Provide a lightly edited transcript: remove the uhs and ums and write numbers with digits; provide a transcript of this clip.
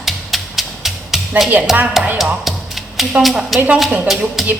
ละเอียดมากไหมหรอ ไม่ต้องถึงกับยุบยิบ